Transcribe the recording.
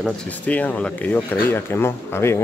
No existían o la que yo creía que no había.